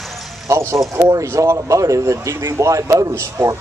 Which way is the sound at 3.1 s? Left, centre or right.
Right.